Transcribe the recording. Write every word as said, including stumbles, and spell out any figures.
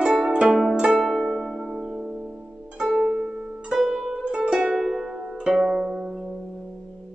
(no speech)